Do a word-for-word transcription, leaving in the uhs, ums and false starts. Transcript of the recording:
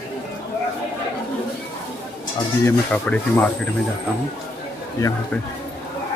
अभी ये मैं कपड़े की मार्केट में जाता हूँ। यहाँ पे।